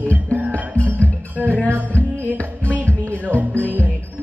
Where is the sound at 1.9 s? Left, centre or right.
Left.